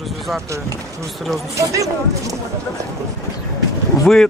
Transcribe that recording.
Розв'язати дуже серйозну сутичку. Ви